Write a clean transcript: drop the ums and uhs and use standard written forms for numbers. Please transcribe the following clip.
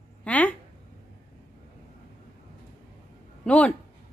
ฮะ นู่น